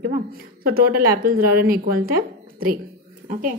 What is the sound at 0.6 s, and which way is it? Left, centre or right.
A woman's voice, right.